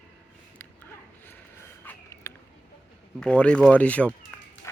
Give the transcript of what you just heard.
Bori bori shop.